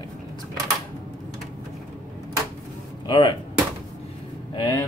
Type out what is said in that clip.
That's better. All right. And